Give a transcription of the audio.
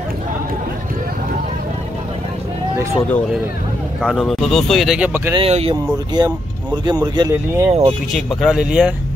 देख सौदे हो रहे हैं कानों में। तो दोस्तों ये देखिए बकरे और ये मुर्गियाँ ले लिए हैं और पीछे एक बकरा ले लिया है।